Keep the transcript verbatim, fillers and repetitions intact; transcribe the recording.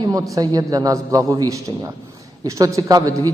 Це є для нас благовіщення. І що цікаве, дивіться,